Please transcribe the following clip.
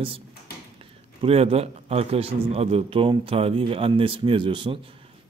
Buraya da arkadaşınızın adı, doğum tarihi ve anne ismini yazıyorsunuz.